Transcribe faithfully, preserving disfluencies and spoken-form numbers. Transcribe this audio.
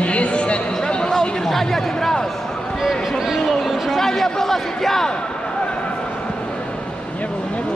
Уже было удержание один раз. Уже было удержание. Удержание было, судья. Не было, не было.